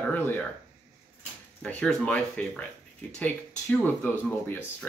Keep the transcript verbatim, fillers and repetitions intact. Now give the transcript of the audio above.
Earlier. Now here's my favorite. If you take two of those Mobius strips,